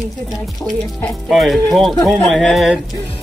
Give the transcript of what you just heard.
Because I pull your head. Oh yeah, pull my head.